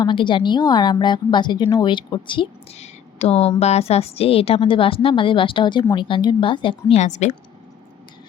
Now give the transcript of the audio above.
আমাকে জানিও। আর আমরা এখন বাসের জন্য ওয়েট করছি। তো বাস আসছে, এটা আমাদের বাস না, আমাদের বাসটা হচ্ছে মণিকাঞ্চন বাস, এখনই আসবে।